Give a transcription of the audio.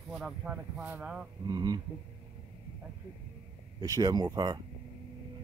When I'm trying to climb out, Mm-hmm. It should have more power.